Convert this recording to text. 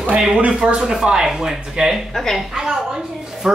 Hey, we'll do first one to 5 wins, okay? Okay. I got 1, 2, 3.